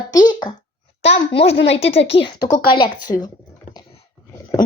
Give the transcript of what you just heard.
Піка. Там можна знайти таку колекцію.